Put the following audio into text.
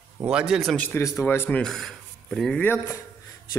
Владельцам 408 привет!